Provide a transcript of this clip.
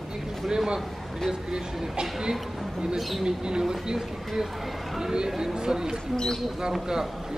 Их эмблема — две скрещенных руки, и над ними или латинский крест, или иерусалимский крест. Одна рука.